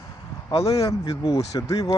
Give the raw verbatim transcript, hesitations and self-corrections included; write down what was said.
Але відбулося диво.